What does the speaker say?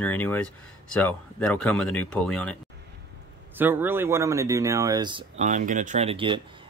Anyways, so that'll come with a new pulley on it. So really what I'm going to do now is I'm going to try to get